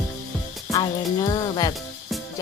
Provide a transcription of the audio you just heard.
อายไลเนอร์แบบ